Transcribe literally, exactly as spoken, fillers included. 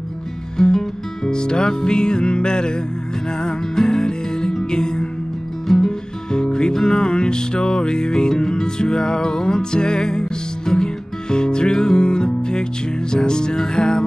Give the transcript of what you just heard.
Start feeling better and I'm at it again. Creeping on your story, reading through our old text, looking through the pictures I still have.